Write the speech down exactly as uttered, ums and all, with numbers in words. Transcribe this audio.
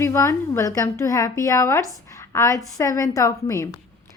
Everyone, welcome to Happy Hours. আজ seventh of May.